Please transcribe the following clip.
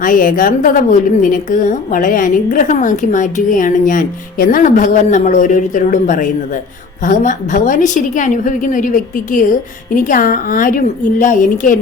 ആ ഏകാന്തത പോലും നിനക്ക് വളരെ അനുഗ്രഹമാക്കി മാറ്റുകയാണ് ഞാൻ എന്നാണ് ഭഗവാൻ നമ്മൾ ഓരോരുത്തരോടും പറയുന്നത്. ഭഗവാനെ ശരിക്കും അനുഭവിക്കുന്ന ഒരു വ്യക്തിക്ക് എനിക്ക് ആരും ഇല്ല, എനിക്ക്